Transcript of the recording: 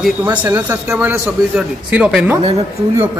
তোমাৰ channel subscribe কৰিলে 24,000 দিম। চিল অপেন ন? মানে ট্ৰুলি অপেন।